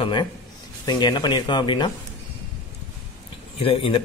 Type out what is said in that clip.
so இங்கே என்ன பண்ணியிருக்கோம் அப்படின்னா, இந்த